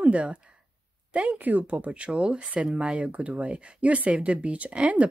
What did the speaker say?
Thank you, Paw Patrol, said Maya Goodway. You saved the beach and the